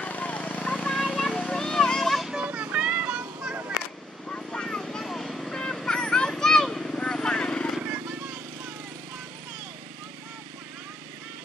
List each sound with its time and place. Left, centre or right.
0.0 s vehicle: left
0.9 s a sound: centre
2.4 s vehicle: right
4.3 s vehicle: left
5.0 s vehicle: centre; by 7.7 s left